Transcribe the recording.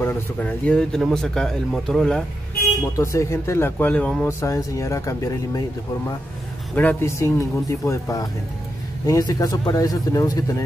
Para nuestro canal. El día de hoy tenemos acá el Motorola Moto C, gente, la cual le vamos a enseñar a cambiar el IMEI de forma gratis sin ningún tipo de paga, gente. En este caso, para eso tenemos que tener